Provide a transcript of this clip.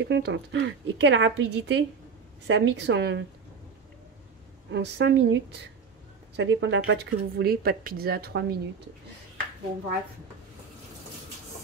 Contente. Et quelle rapidité! Ça mixe en 5 minutes. Ça dépend de la pâte que vous voulez. Pâte pizza, 3 minutes. Bon, bref.